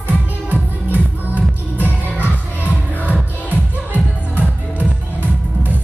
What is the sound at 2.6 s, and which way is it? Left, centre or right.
Music, left.